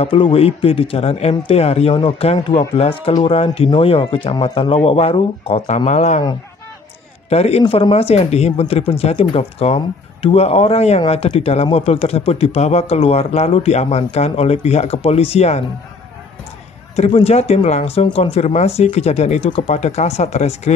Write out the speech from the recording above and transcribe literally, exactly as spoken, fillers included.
puluh W I B di Jalan M T Haryono Gang dua belas, Kelurahan Dinoyo, Kecamatan Lowokwaru, Kota Malang. Dari informasi yang dihimpun tribun jatim dot com, dua orang yang ada di dalam mobil tersebut dibawa keluar lalu diamankan oleh pihak kepolisian. Tribun Jatim langsung konfirmasi kejadian itu kepada Kasat Reskrim.